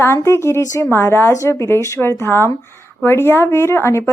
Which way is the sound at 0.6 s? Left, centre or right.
Left.